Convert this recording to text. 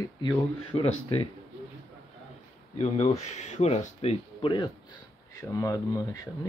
E o Shurastey. E o meu Shurastey preto, chamado Mancha.